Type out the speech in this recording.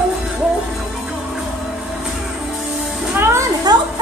Come on, help.